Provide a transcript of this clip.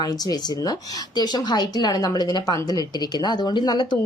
വാങ്ങിച്ചു വെച്ചിരുന്നു. അത്യാവശ്യം ഹൈറ്റിലാണ് നമ്മളിതിനെ പന്തലിട്ടിരിക്കുന്നത്. അതുകൊണ്ട് നല്ല.